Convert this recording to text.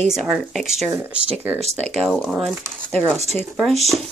These are extra stickers that go on the girl's toothbrush.